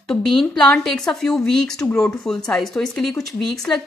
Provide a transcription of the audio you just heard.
तो bean plant takes a few weeks to grow to full size, तो इसके लिए कुछ वीक्स लगते।